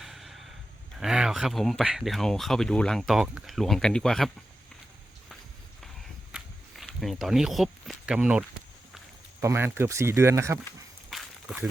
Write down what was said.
อ้าวครับผมไปเดี๋ยวเราเข้าไปดูรังต่อหลวงกันดีกว่าครับ นี่ตอนนี้ครบกำหนด ประมาณเกือบ4 เดือนนะครับ ก็ถึง